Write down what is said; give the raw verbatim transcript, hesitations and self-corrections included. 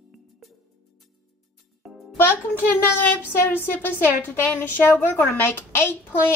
Welcome to another episode of Simply Sarah. Today on the show, we're going to make eggplant.